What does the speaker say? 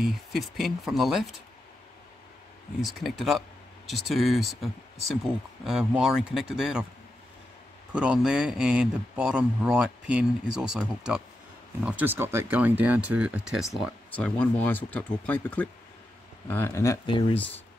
The fifth pin from the left is connected up just to a simple wiring connector there that I've put on there, and the bottom right pin is also hooked up, and I've just got that going down to a test light. So one wire is hooked up to a paper clip, and that there is